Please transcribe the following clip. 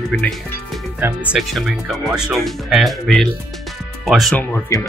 भी नहीं है, लेकिन फैमिली सेक्शन में इनका वॉशरूम है, मेल वॉशरूम और फीमेल।